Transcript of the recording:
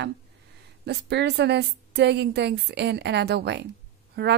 This person is taking things in another way.